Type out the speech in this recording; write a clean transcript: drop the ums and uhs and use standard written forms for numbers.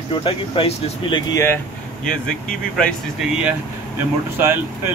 Toyota की price list भी लगी है, ये जिक की भी प्राइस लिस्ट लगी है, ये मोटरसाइकिल।